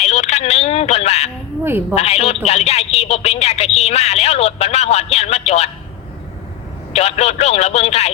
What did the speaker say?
รถคันหนึงเพิ่นว่า โอ้ยบอก ให้รถ ตรงๆ ก็ยายขี่บ่เป็นยายก็ขี่มาแล้วรถมันมาฮอดเฮียนมาจอด จอดรถลงแล้วเบิ่งท้าย